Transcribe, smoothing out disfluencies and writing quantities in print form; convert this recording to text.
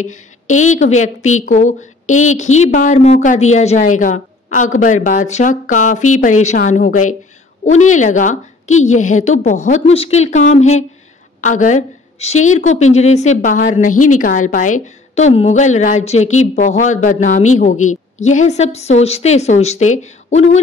एक व्यक्ति को एक ही बार मौका दिया जाएगा। अकबर बादशाह काफी परेशान हो गए। उन्हें लगा कि यह तो बहुत मुश्किल काम है, अगर शेर को पिंजरे से बाहर नहीं निकाल पाए तो मुगल राज्य की बहुत बदनामी होगी। यह सब सोचते सोचते उन्होंने